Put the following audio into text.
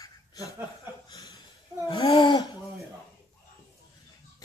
Well, you know.